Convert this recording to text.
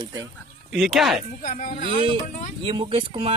ये क्या है? ये मुकेश कुमार।